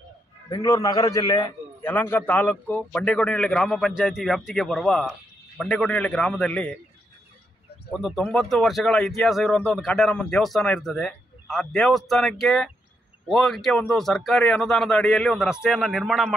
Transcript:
ಬೆಂಗಳೂರು ನಗರ ಜಿಲ್ಲೆ ಯಲಹಂಕ ತಾಲೂಕು ಬಂಡೆಗೋಡಿನಹಳ್ಳಿ ಗ್ರಾಮ ಪಂಚಾಯಿತಿ ವ್ಯಾಪ್ತಿಗೆ ಬರುವ ಬಂಡೆಗೋಡಿನಹಳ್ಳಿ ಗ್ರಾಮದಲ್ಲಿ ಒಂದು 90 ವರ್ಷಗಳ ಇತಿಹಾಸ ಇರುವಂಥ ಒಂದು ಕಾಟೇರಮ್ಮನ ದೇವಸ್ಥಾನ ಇರ್ತದೆ. ಆ ದೇವಸ್ಥಾನಕ್ಕೆ ಹೋಗೋಕ್ಕೆ ಒಂದು ಸರ್ಕಾರಿ ಅನುದಾನದ ಅಡಿಯಲ್ಲಿ ಒಂದು ರಸ್ತೆಯನ್ನು ನಿರ್ಮಾಣ.